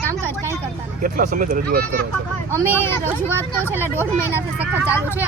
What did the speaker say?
કામકાજ કાંઈ કરતા નથી. કેટલા સમયથી રજૂઆત કરો છો? અમે રજૂઆત તો છેલ્લા 1.5 મહિનાથી સખત ચાલુ છે.